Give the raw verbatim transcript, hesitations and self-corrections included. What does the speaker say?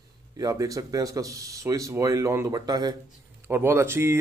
ये आप देख सकते हैं, इसका Swiss voile lawn दुपट्टा है और बहुत अच्छी।